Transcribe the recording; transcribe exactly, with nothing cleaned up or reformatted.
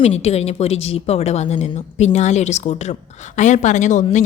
Minute കഴിഞ്ഞപ്പോൾ ഒരു jeep അവിടെ വന്ന് നിന്നു. പിന്നാലെ ഒരു സ്കൂട്ടറും. അയാൾ പറഞ്ഞതൊന്നും.